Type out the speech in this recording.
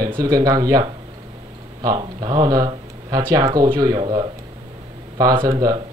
是不是跟刚刚一样？好，然后呢，它架构就有了发生的。